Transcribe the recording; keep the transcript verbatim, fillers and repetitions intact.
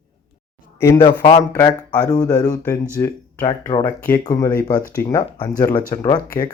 இந்த form track அறுபது அறுபத்தஞ்சு டிராக்டரோட கேட்கும் விலை பார்த்துட்டிங்கன்னா அஞ்சரை லட்சம் ரூபா கேட்க.